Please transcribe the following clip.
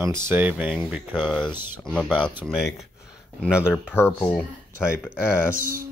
I'm saving because I'm about to make another purple type S.